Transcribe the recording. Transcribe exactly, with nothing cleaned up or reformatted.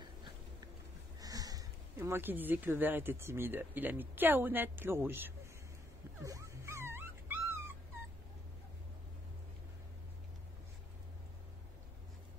Et moi qui disais que le vert était timide, il a mis K O net le rouge.